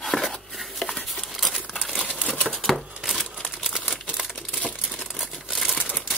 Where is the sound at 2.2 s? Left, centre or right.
Left.